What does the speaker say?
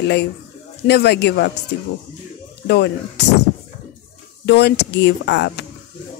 Life. Never give up, Steve. Don't give up.